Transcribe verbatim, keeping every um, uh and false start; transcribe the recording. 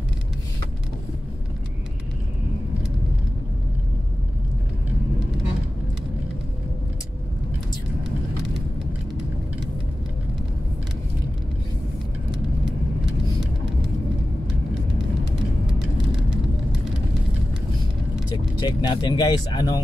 Check check natin guys anong